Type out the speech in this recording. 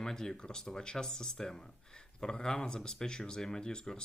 Взаємодію користувача з системою. Програма забезпечує взаємодію з користувачем.